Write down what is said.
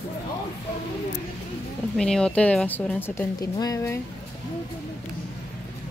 Los mini botes de basura en 79.